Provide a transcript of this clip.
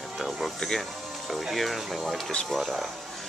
It worked again. So here my wife just bought a